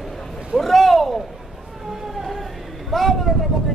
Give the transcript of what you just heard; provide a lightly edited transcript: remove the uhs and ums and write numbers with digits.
¡Burro! ¡Vámonos otro poquito!